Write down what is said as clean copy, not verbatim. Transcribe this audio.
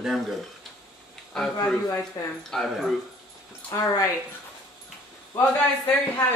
Damn good. I'm glad you like them. I approve. All right. Well, guys, there you have it.